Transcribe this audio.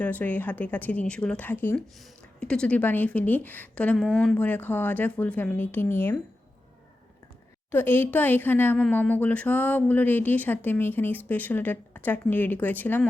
সচরাচর হাতের কাছে জিনিসগুলো থাকি, একটু যদি বানিয়ে ফেলি তাহলে মন ভরে খাওয়া যায় ফুল ফ্যামিলিকে নিয়ে। তো এই তো এখানে আমার মোমোগুলো সবগুলো রেডি। সাথে আমি এখানে স্পেশাল একটা চাটনি রেডি করেছিলাম।